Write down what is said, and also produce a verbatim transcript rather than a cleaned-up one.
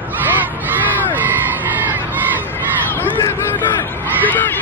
Get back, back, get back.